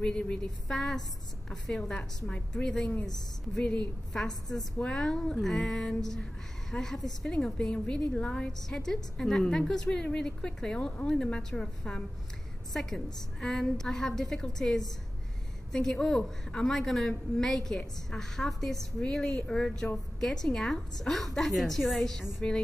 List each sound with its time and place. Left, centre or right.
0.0 s a woman's voice: centre
3.6 s a woman's voice: left
4.1 s a woman's voice: centre
22.4 s a woman's voice: centre